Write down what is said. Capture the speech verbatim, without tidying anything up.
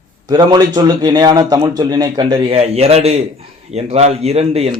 பிறமொழி சொல்லுக்கு இணையான தமிழ் சொல்லினை கண்டறிக. எரடு என்றால் இரண்டு.